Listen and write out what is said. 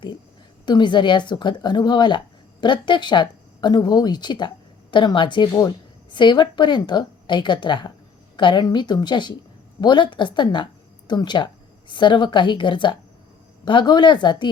तुम्ही जर या सुखद अनुभवाला प्रत्यक्षात अनुभवू इच्छिता तर माझे बोल शेवटपर्यंत ऐकत राहा, कारण मी तुमच्याशी बोलत असताना तुमच्या सर्व काही गरजा भागवल्या जातील.